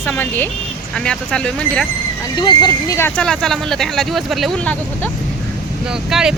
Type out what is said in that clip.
समाधी आहे. आम्ही आता चाललोय मंदिरात आणि दिवसभर निघा, चला चला म्हणलं तर ह्यांना दिवसभर लय ऊन लागत होतं. काळे.